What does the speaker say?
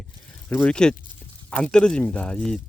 그리고 이렇게 안 떨어집니다. 이